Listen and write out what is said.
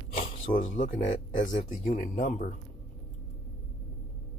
So it's looking at as if the unit number.